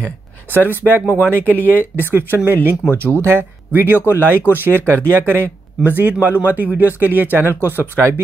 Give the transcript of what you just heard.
हैं। Service bag मंगवाने के लिए डिस्क्रिप्शन में लिंक मौजूद है। वीडियो को लाइक और शेयर कर दिया करें। मज़ीद मालूमाती वीडियोस के लिए चैनल को सब्सक्राइब भी।